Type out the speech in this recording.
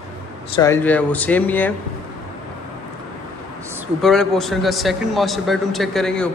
Style जो है वो सेम ही है। ऊपर वाले पोर्शन का second master bedroom check करेंगे।